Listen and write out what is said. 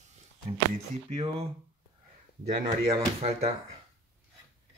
En principio ya no haría más falta.